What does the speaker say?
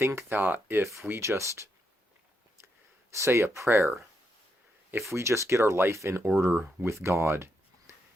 Think that if we just say a prayer, if we just get our life in order with God,